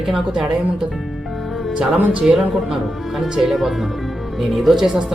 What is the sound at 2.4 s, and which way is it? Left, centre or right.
Speech, centre.